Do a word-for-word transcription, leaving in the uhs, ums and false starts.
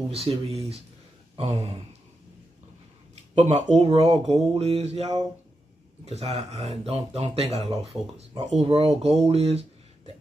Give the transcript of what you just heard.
Movie series. Um, but my overall goal is, y'all, because I, I don't, don't think I lost focus. My overall goal is to